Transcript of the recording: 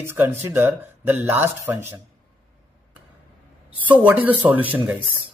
Is considered the last function. So what is the solution, guys?